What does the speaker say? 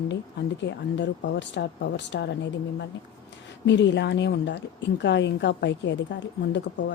అందుకే అందరూ power star, power star అనేది మిమ్మల్ని. మీరు ఇలానే ఉండాలి, ఇంకా ఇంకా పైకి ఎదగాలి, ముందుకు పోవాలి.